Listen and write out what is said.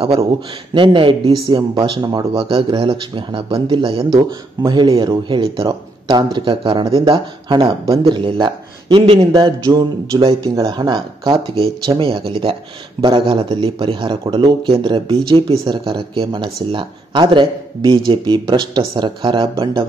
ಅವರು ನಿನ್ನೆ ಡಿಸಿಎಂ ಭಾಷಣ ಮಾಡುವಾಗ ಗೃಹಲಕ್ಷ್ಮಿ ಹಣ ಬಂದಿಲ್ಲ ಎಂದು ಮಹಿಳೆಯರು ಹೇಳಿದ್ದರು. ತಾಂತ್ರಿಕ ಕಾರಣದಿಂದ ಹಣ ಬಂದಿರಲಿಲ್ಲ. ಇಂದಿನಿಂದ ಜೂನ್ ಜುಲೈ ತಿಂಗಳ ಹಣ ಖಾತೆಗೆ ಜಮೆಯಾಗಲಿದೆ. ಬರಗಾಲದಲ್ಲಿ ಪರಿಹಾರ ಕೊಡಲು ಕೇಂದ್ರ ಬಿಜೆಪಿ ಸರ್ಕಾರಕ್ಕೆ ಮನಸ್ಸಿಲ್ಲ. ಆದರೆ ಬಿಜೆಪಿ ಭ್ರಷ್ಟ ಸರ್ಕಾರ ಬಂಡವಾಳ.